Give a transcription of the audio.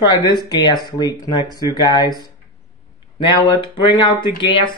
Try this gas leak next, you guys. Now let's bring out the gas.